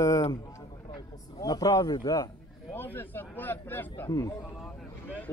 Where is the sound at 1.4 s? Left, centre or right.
Left.